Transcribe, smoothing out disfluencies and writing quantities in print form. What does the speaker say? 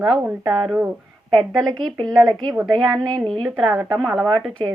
ఉంటారు. పెద్దలకి పిల్లలకి ఉదయాన్నే నీళ్లు త్రాగటం అలవాటు.